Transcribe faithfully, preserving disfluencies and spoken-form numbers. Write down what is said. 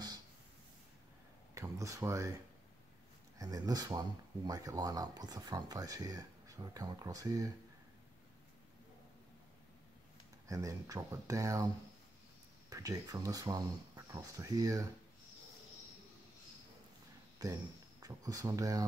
Come this way, and then this one will make it line up with the front face here. So we come across here and then drop it down, project from this one across to here, then drop this one down.